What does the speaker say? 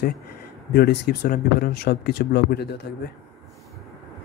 Video ডিসক্রিপশনের বিবরণ সব কিছু ব্লগ ভিডিও দেওয়া থাকবে।